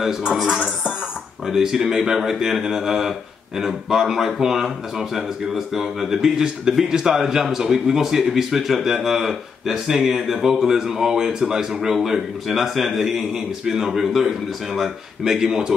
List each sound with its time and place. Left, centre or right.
1.5 s speech: centre